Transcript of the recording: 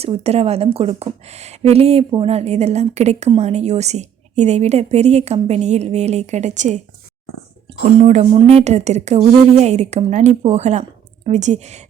உத்தரவாதம் கொடுக்கும். வெளியே போனால் இதெல்லாம் கிடைக்குமான்னு யோசி. இதை விட பெரிய கம்பெனியில் வேலை கிடைச்சி உன்னோட முன்னேற்றத்திற்கு உதவியாக இருக்கும்னா நீ போகலாம். விஜி.